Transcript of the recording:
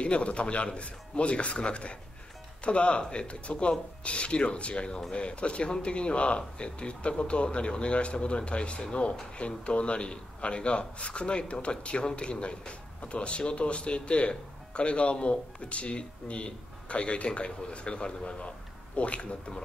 きないことはたまにあるんですよ。文字が少なくて。ただ、そこは知識量の違いなので、ただ基本的には、言ったことなりお願いしたことに対しての返答なりあれが少ないってことは基本的にないです。あとは仕事をしていて、彼側もうちに海外展開の方ですけど、彼の場合は大きくなってもら